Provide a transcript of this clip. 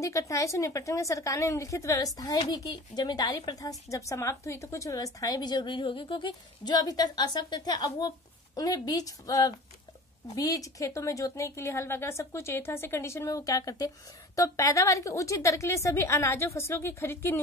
कठिनाई से निपटने में सरकार ने निम्नलिखित व्यवस्थाएं भी की। जमींदारी प्रथा जब समाप्त हुई तो कुछ व्यवस्थाएं भी जरूरी होगी, क्योंकि जो अभी तक अशक्त थे अब वो उन्हें बीज खेतों में जोतने के लिए हल वगैरह सब कुछ चाहिए था। ऐसे कंडीशन में वो क्या करते, तो पैदावार की उचित दर के लिए सभी अनाजों फसलों की खरीद की।